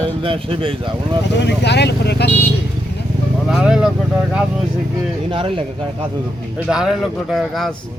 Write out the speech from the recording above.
সেই যা ওনার 2.5 লক্ষ টাকার কাজ হয়েছে। 2.5 লক্ষ টাকার কাজ হয়েছে কি? 2.5 লাখ কাজ হইব কি? এটা 2.5 লক্ষ টাকার কাজ।